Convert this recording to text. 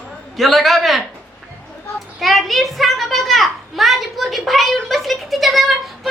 केलंय का बे? त्याला नीट सांगा बघा, माझी पोरगी बाहेर येऊन बसली की तिच्याजवळ.